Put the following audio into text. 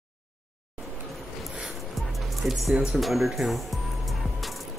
It's Sans from Undertale.